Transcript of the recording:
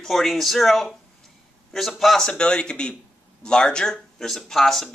Reporting 0, there's a possibility it could be larger. There's a possibility.